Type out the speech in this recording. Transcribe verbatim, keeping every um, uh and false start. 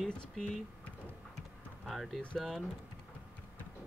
P H P artisan.